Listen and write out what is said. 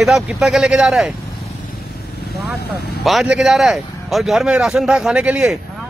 साहब कितना का लेके जा रहा है? 5 लेके जा रहा है। और घर में राशन था खाने के लिए?